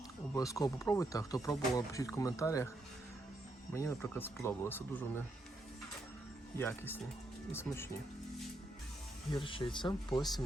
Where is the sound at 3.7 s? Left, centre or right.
Centre.